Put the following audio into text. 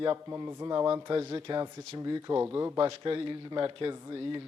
Yapmamızın avantajı kendisi için büyük oldu. Başka il merkezi, il